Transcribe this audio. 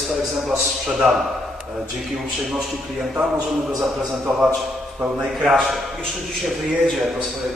To egzemplarz sprzedany. Dzięki uprzejmości klienta możemy go zaprezentować w pełnej krasie. Jeszcze dzisiaj wyjedzie do swojego